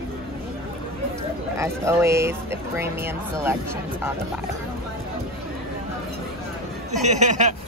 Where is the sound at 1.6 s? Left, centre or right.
Centre.